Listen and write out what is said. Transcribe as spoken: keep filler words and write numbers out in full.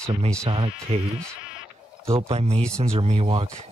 Some Masonic caves built by Masons or Miwok.